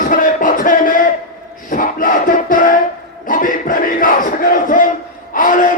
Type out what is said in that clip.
সালে 5 মে শাপলা চত্বরে নবী প্রেমিক আশিকে রাসূল আলেম।